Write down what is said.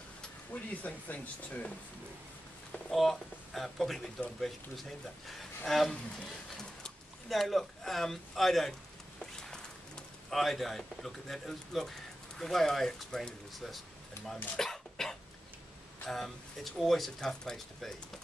Where do you think things turn for you? Oh, probably when Don Brash put his hand up. No, look, I don't look at that. Look, the way I explain it is this, in my mind. It's always a tough place to be.